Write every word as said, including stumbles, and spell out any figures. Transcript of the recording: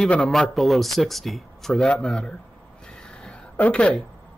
Even a mark below sixty, for that matter. Okay.